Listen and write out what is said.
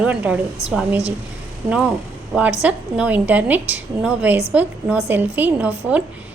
అంటాడు స్వామీజీ. No WhatsApp, no internet, no Facebook, no selfie, no phone.